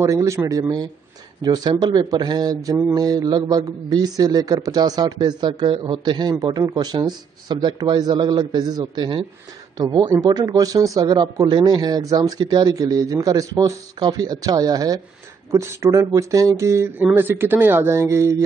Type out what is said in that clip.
और English medium में जो सैम्पल पेपर हैं जिनमें लगभग 20 से लेकर 50-60 पेज तक होते हैं important questions, subject wise अलग अलग पेजेस होते हैं। तो वो इंपॉर्टेंट क्वेश्चंस अगर आपको लेने हैं एग्जाम्स की तैयारी के लिए, जिनका रिस्पॉन्स काफ़ी अच्छा आया है। कुछ स्टूडेंट पूछते हैं कि इनमें से कितने आ जाएंगे।